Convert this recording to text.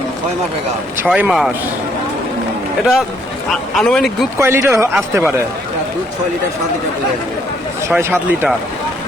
6 মাসের গাব। 6 মাস। এটা আনুমানিক দুধ কয় লিটার আসতে পারে? দুধ 6 লিটার 7 লিটার দুধ আসবে। 6-7 লিটার।